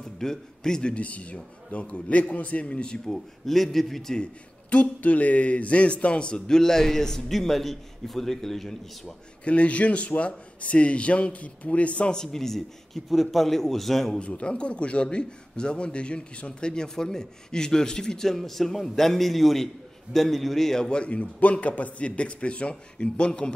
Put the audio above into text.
De prise de décision. Donc les conseillers municipaux, les députés, toutes les instances de l'AES du Mali, il faudrait que les jeunes y soient. Que les jeunes soient ces gens qui pourraient sensibiliser, qui pourraient parler aux uns et aux autres. Encore qu'aujourd'hui, nous avons des jeunes qui sont très bien formés. Il leur suffit seulement d'améliorer et avoir une bonne capacité d'expression, une bonne compréhension.